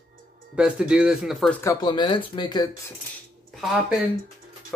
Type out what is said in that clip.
Best to do this in the first couple of minutes. Make it poppin'.